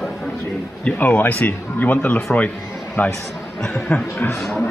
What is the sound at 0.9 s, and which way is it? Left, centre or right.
Speech, left.